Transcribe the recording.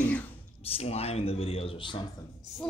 Slime in the videos or something.